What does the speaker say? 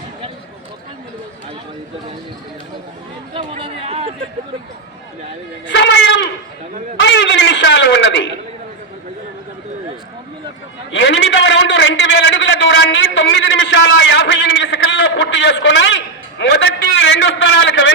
సమయం 5 నిమిషాలు ఉన్నది. ఎనిమిదవ రౌండ్ 2000 అడుగుల దూరాన్ని 9 నిమిషాల 58 సెకండ్లలో పూర్తి చేసుకున్నాయి. మొదటి రెండు స్థానాలకు.